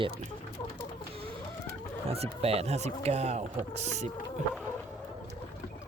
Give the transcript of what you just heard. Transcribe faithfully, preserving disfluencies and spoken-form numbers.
ห้าสิบแปด ห้าสิบเก้า หกสิบ